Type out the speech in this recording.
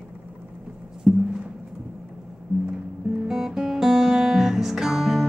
And he's coming.